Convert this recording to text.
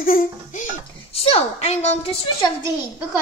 So, I'm going to switch off the heat because